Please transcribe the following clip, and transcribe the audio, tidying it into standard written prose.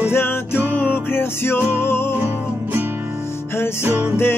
Toda tu creación al son de